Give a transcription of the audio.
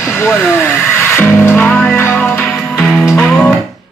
Boa não, ó.